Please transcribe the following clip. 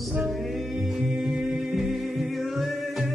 Stay.